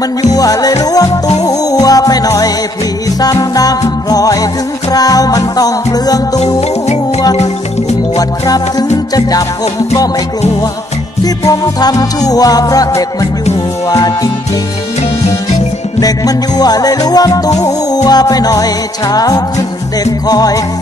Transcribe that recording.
มันยั่วเลยล้วงตัวไปหน่อยพี่ซ้ำดำพลอยถึงคราวมันต้องเปลืองตัวผู้หมวดครับถึงจะจับผมก็ไม่กลัวที่ผมทำชั่วเพราะเด็กมันยั่วจริงๆเด็กมันยั่วเลยล้วงตัวไปหน่อยเช้าขึ้นเด็กคอย